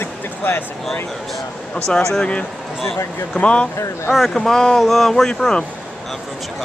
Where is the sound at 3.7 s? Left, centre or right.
Left.